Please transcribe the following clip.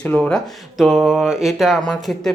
ওরা। তো এটা আমার ক্ষেত্রে।